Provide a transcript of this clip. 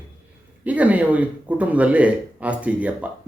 ಈಗ ನೀವು ಈ ಕುಟುಂಬದಲ್ಲಿ ಆಸ್ತಿ ಇದೆಯಪ್ಪ.